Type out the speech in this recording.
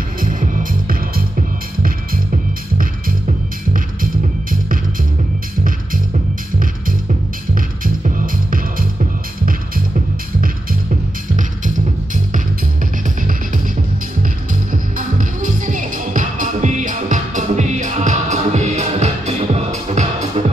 I'm losing it.